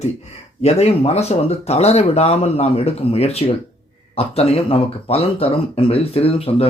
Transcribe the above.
எதையும் மனசை வந்து தளர விடாமல் நாம் எடுக்கும் முயற்சிகள் அத்தனையும் நமக்கு பலன் தரும் என்பதில் சிறிதும் சந்தேகம்.